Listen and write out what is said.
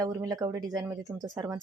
उर्मिला कवडे डिझाईनमध्ये तुमचं सर्वांचं.